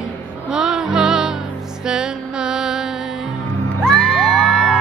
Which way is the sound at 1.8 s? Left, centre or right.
Centre.